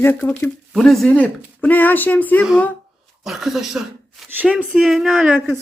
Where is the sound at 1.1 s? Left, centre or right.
Left.